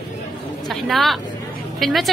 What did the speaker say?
حنا فين ما.